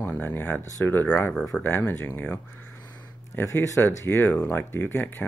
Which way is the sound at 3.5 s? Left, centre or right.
Left.